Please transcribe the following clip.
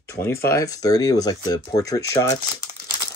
25, 30. It was like the portrait shots.